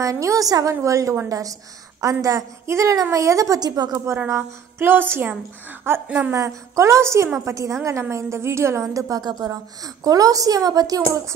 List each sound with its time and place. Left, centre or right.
0.0 s a woman's voice: right
4.3 s a sound: right
6.0 s a woman's voice: centre
6.3 s a woman's voice: right
9.2 s a woman's voice: right